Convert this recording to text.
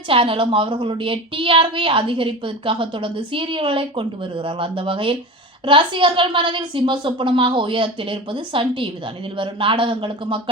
சேனலும் அவர்களுடைய டிஆர்பி அதிகரிப்பதற்காக தொடர்ந்து சீரியல்களை கொண்டு வருகிறார்கள். அந்த வகையில் ரசிகர்கள் மனதில் சிம்ம சொப்பனமாக உயரத்தில் இருப்பது சன் டிவி தான். இதில் வரும் நாடகங்களுக்கு மக்கள்